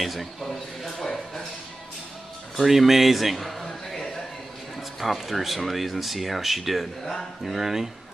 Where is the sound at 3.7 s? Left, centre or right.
Centre.